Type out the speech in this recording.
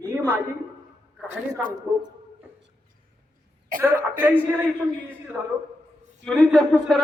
मी माझी कहाणी सांगतो. तर 88ला इथून बीएससी झालो. सुनील देशमुख सर.